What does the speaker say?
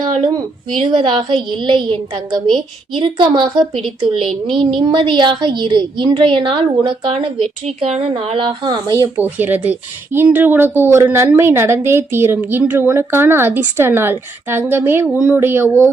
நாளும் விடுவதாக இல்லை என் தங்கமே. இறுக்கமாக பிடித்துள்ளேன். நீ நிம்மதியாக இரு. இன்றைய நாள் உனக்கான வெற்றிக்கான நாளாக அமையப் போகிறது. இன்று உனக்கு ஒரு நன்மை நடந்தே தீரும். இன்று உனக்கான அதிர்ஷ்ட நாள் தங்கமே. உன்னுடைய.